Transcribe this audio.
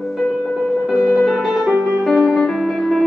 (no speech)